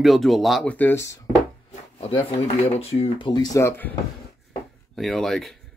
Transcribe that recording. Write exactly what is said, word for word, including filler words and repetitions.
Be able to do a lot with this. I'll definitely be able to police up, you know, like.